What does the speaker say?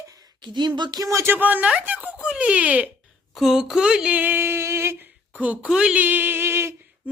Gideyim bakayım acaba nerede Kukuli? Kukuli, Kukuli.